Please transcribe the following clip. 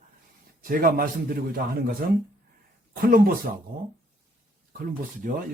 제가 말씀드리고자 하는 것은 콜럼버스하고, 콜럼버스죠.